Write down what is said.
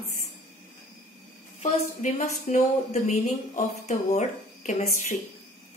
First, we must know the meaning of the word chemistry.